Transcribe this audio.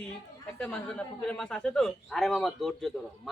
একটা মাছ না, পুকুরে মাছ আছে তো? আরে মামা ধৈর্য ধরো।